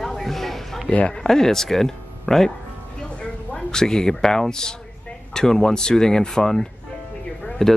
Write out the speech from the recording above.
Yeah, I think that's good, right? Looks like you could bounce. 2-in-1 soothing and fun. It does.